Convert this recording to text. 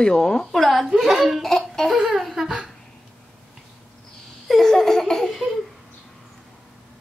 よ。ほら。